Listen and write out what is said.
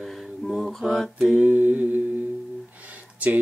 Mus qhov twg. Tsev.